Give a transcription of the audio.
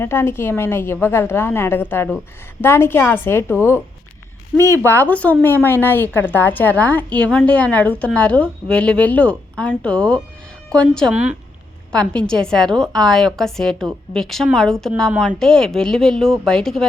తినటానికి ఏమైనా ఇవ్వగలరా అని అడుగుతాడు. దానికి ఆ సేటు, మీ బాబు సొమ్ము ఏమైనా ఇక్కడ దాచారా, ఇవ్వండి అని అడుగుతున్నారు, వెళ్ళు వెళ్ళు అంటూ కొంచెం పంపించేశారు ఆ యొక్క సేటు. భిక్షం అడుగుతున్నాము అంటే వెళ్ళు వెళ్ళు బయటికి.